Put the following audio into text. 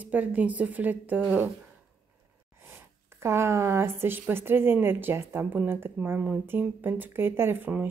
Sper din suflet ca să-și păstreze energia asta bună cât mai mult timp, pentru că e tare frumos.